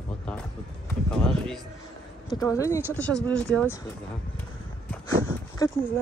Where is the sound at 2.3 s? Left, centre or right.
Centre.